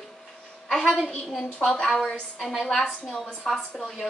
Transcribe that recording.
I haven't eaten in 12 hours, and my last meal was hospital yogurt.